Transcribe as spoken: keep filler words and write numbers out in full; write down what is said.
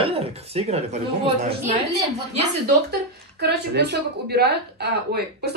Все играли по-любому, Ну вот, вы знают. Знаете. Блин, вот. Если доктор, короче, после того, как убирают, а, ой, после.